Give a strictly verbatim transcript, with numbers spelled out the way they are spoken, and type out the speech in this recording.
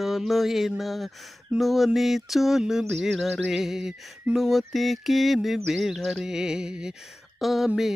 ᱞᱚᱞᱚᱭᱮᱱᱟ ᱱᱚᱣᱟ ᱱᱤᱪᱚᱞ ᱵᱮᱲᱟ ᱨᱮ, ᱱᱚᱣᱟ ᱛᱤᱠᱤᱱ ᱵᱮᱲᱟ ᱨᱮ ᱟᱢᱮ।